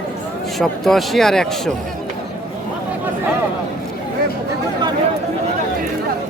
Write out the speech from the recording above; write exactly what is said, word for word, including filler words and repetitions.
সপ্তাশি আর একশো।